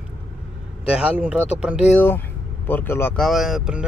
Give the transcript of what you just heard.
Dejarlo un rato prendido porque lo acaba de prender.